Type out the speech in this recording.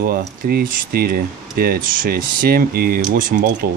2, 3, 4, 5, 6, 7 и 8 болтов.